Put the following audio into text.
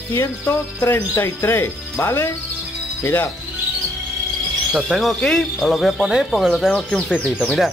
133, ¿vale? Mirad. Los tengo aquí, os los voy a poner porque lo tengo aquí un fitito, mirad.